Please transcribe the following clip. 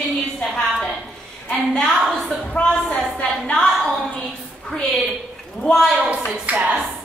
Continues to happen. And that was the process that not only created wild success.